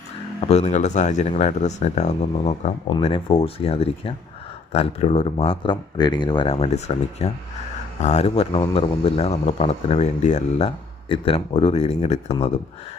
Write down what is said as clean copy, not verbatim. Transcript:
അപ്പോൾ ഇത് നിങ്ങളുടെ സാഹചര്യങ്ങളായിട്ട് റെസനേറ്റ് ആകുന്നുണ്ടോ നോക്കാം. ഒന്നിനെ ഫോഴ്സ് ചെയ്യാതിരിക്കുക. താല്പര്യമുള്ളവർ മാത്രം റീഡിങ്ങിന് വരാൻ വേണ്ടി ശ്രമിക്കുക. ആരും വരണമെന്ന് നിർബന്ധമില്ല. നമ്മൾ പണത്തിന് വേണ്ടിയല്ല ഇത്തരം ഒരു റീഡിങ് എടുക്കുന്നതും.